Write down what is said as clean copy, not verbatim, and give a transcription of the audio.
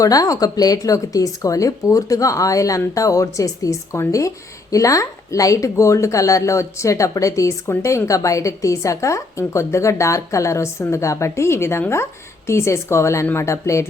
కూడా ఒక ప్లేట్లోకి తీసుకోవాలి. పూర్తిగా ఆయిల్ అంతా ఓడ్ చేసి తీసుకోండి. ఇలా లైట్ గోల్డ్ కలర్లో వచ్చేటప్పుడే తీసుకుంటే ఇంకా బయటకు తీసాక ఇంకొద్దిగా డార్క్ కలర్ వస్తుంది కాబట్టి ఈ విధంగా తీసేసుకోవాలన్నమాట ప్లేట్.